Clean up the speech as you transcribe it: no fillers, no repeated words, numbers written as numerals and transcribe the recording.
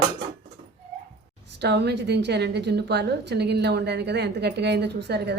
Stove నుంచి దించానండి జున్ను పాలు. చిన్న గిన్నెలో ఉండాను కదా, ఎంత గట్టిగా అయిందో చూసారు కదా.